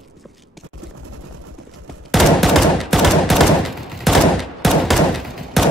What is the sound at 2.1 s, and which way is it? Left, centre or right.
Fusillade, centre.